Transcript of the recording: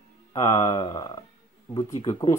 À boutique.